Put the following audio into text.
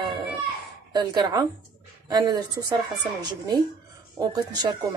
القرعة. أنا درتو صراحة عجبني وبغيت نشاركو.